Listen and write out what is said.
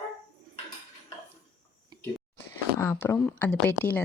அப்புறம் அந்த பெட்டியில்.